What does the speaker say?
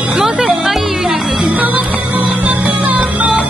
回せ。あ、いいよいいよ。